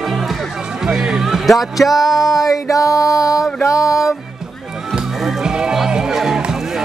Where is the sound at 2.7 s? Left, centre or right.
Left.